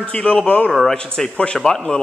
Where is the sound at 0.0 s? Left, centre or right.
Left.